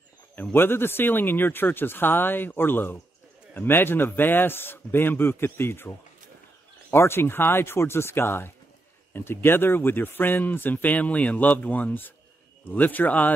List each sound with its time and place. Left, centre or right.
0.4 s speech: left